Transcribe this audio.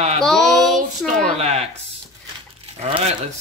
Gold Snorlax. All right, let's